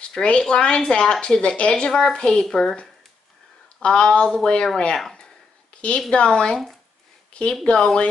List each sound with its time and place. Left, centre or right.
0.0 s a woman's voice: centre
5.1 s a sound: centre
7.3 s a woman's voice: left